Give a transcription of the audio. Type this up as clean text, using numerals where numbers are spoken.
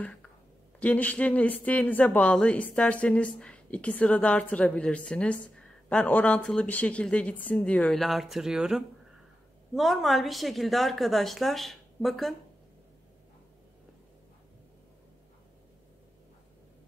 Genişliğini isteğinize bağlı. İsterseniz iki sırada artırabilirsiniz. Ben orantılı bir şekilde gitsin diye öyle artırıyorum. Normal bir şekilde arkadaşlar bakın.